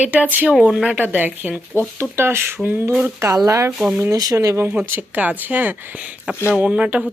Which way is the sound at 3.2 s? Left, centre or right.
Right.